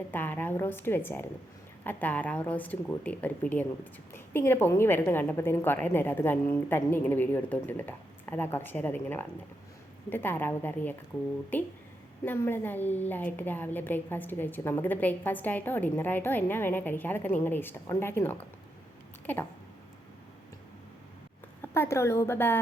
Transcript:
താറാവ് റോസ്റ്റ് വെച്ചായിരുന്നു. ആ താറാവ് റോസ്റ്റും കൂട്ടി ഒരു പിടി അങ്ങ് പിടിച്ചു. ഇതിങ്ങനെ പൊങ്ങി വരുന്നത് കണ്ടപ്പോഴത്തേനും കുറേ നേരം അത് തന്നെ ഇങ്ങനെ വീഡിയോ എടുത്തുകൊണ്ടിരുന്നിട്ടാ. അതാ കുറച്ച് നേരം അതിങ്ങനെ വന്നത്. എന്നിട്ട് താറാവ് കറിയൊക്കെ കൂട്ടി നമ്മൾ നല്ലതായിട്ട് രാവിലെ ബ്രേക്ക്ഫാസ്റ്റ് കഴിച്ചു. നമുക്കിത് ബ്രേക്ക്ഫാസ്റ്റായിട്ടോ ഡിന്നറായിട്ടോ എന്നാ വേണേൽ കഴിക്കാം, അതൊക്കെ നിങ്ങളുടെ ഇഷ്ടം. ഉണ്ടാക്കി നോക്കാം കേട്ടോ. അപ്പോൾ അത്രേ ഉള്ളൂ. ബൈ.